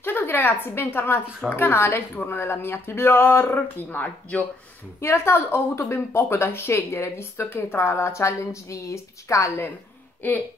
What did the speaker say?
Ciao a tutti ragazzi, bentornati sul canale, è il turno della mia TBR di maggio. In realtà ho avuto ben poco da scegliere, visto che tra la challenge di Speech Cullen e